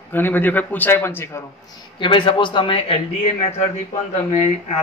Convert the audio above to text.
ઘણી બધી વખત પૂછાય પણ છે ખરું કે ભાઈ, સપોઝ તમે એલડીએ મેથડથી પણ તમે આ.